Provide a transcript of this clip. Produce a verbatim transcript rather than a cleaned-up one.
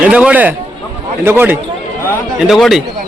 ఎంత కోడి? ఎంత కోడి? ఎంత కోడి?